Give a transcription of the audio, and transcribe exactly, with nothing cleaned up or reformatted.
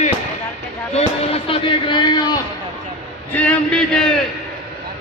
जो व्यवस्था देख रहे हैं आप, जे एम बी के।